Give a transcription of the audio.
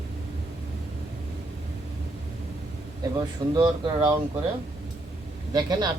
এবার সুন্দর করে রাউন্ড করে দেখেন।